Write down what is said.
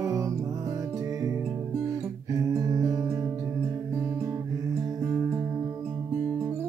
My dear, hand in hand.